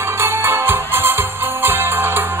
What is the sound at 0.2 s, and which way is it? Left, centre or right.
Music, right.